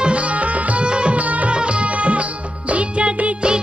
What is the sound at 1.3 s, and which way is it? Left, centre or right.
Music, right.